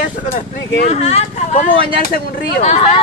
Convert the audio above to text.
Eso que nos explique él. ¿Cómo bañarse en un río?